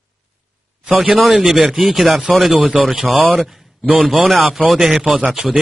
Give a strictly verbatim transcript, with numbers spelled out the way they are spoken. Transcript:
ساکنان لیبرتی که در سال دو هزار و چهار به عنوان افراد حفاظت شده.